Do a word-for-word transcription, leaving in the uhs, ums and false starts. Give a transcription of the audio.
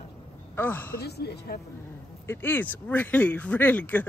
Oh, But isn't it heaven? It is really, really good.